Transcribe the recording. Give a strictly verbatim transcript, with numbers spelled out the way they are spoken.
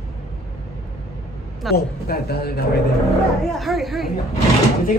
No. Oh, that, that, that right there. Yeah, yeah, hurry, hurry. I'm taking.